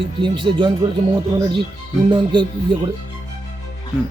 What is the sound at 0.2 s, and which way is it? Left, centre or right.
Speech, centre.